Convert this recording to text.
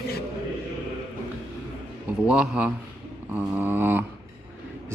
Влага.